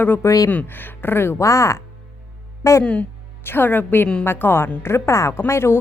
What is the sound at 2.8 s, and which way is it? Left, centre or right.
A woman's voice, centre.